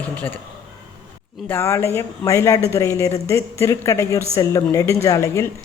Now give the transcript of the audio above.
இந்த ஆலயம் மயிலாடுதுறையிலிருந்து திருக்கடையூர் செல்லும் நெடுஞ்சாலையில்.